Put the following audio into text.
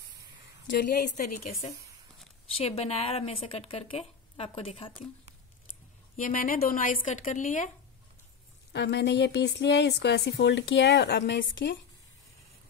जो लिया इस तरीके से शेप बनाया और अब मैं इसे कट करके आपको दिखाती हूँ। ये मैंने दोनों आईज कट कर ली है। अब मैंने ये पीस लिया है, इसको ऐसे फोल्ड किया है और अब मैं इसकी